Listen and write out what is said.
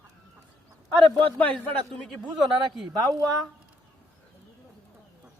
আরে বদমাইশ বেটা, তুমি কি বুঝো না নাকি বাউয়া?